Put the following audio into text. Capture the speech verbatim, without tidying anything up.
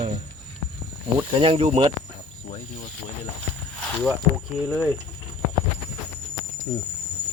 หมุดก็ยังอยู่เหมือด ครับสวยถือว่าสวยเลยล่ะ ถือว่าโอเคเลย อืม